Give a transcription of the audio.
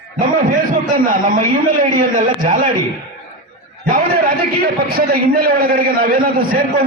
ನಮ್ಮ ಫೇಸ್ಬುಕ್ ಅನ್ನ, ನಮ್ಮ ಇಮೇಲ್ ಐಡಿಯನ್ನೆಲ್ಲ ಜಾಲಾಡಿ. ಯಾವುದೇ ರಾಜಕೀಯ ಪಕ್ಷದ ಹಿನ್ನೆಲೆ ಒಳಗಡೆಗೆ ನಾವೇನಾದ್ರೂ ಸೇರ್ಕೊಂಡು.